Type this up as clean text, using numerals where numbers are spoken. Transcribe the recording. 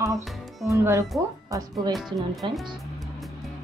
Half spoon వరకు పసుపు వేస్తున్నాను ఫ్రెండ్స్.